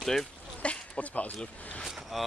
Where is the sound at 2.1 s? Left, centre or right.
Centre.